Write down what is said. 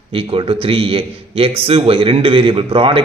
Equal to 3a. X y ரெண்டு variable product.